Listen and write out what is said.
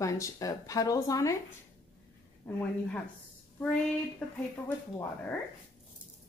Bunch of puddles on it. And when you have sprayed the paper with water,